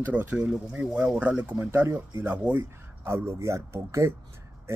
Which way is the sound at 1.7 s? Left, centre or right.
Right.